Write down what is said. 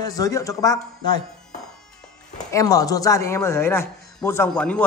Giới thiệu cho các bác. Đây, em mở ruột ra thì anh em có thể thấy này, một dòng quản lý nguồn.